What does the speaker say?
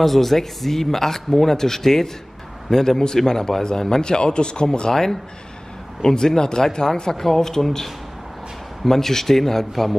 So 6, 7, 8 Monate steht, ne, der muss immer dabei sein. Manche Autos kommen rein und sind nach 3 Tagen verkauft und manche stehen halt ein paar Monate.